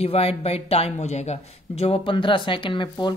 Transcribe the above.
Divide by time हो जाएगा। जो वो 15 सेकंड में पोल।